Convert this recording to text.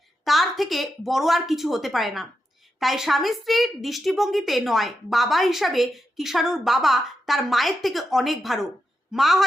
তার থেকে বড় আর কিছু হতে পারে না। তাই স্বামী স্ত্রীর দৃষ্টিভঙ্গিতে নয়, বাবা হিসাবে কৃষাণুর বাবা তার মায়ের থেকে অনেক ভালো। মা।